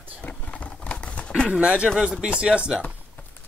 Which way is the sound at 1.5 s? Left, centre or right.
Right.